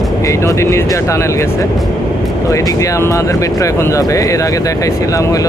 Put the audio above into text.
এই নদীর নিচ দিয়ে টানেল গেছে, তো এদিক দিয়ে আমাদের মেট্রো এখন যাবে। এর আগে দেখাইছিলাম হইলো।